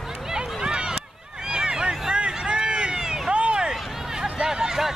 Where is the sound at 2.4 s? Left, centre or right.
Right.